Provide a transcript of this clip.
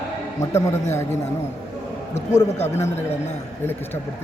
ಮೊಟ್ಟ ಮೊದಲನೆಯಾಗಿ ನಾನು ಹೃತ್ಪೂರ್ವಕ ಅಭಿನಂದನೆಗಳನ್ನು ಹೇಳಕ್ಕೆ ಇಷ್ಟಪಡ್ತೀನಿ.